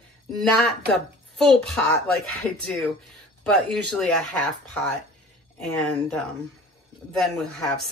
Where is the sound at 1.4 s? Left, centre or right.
Centre.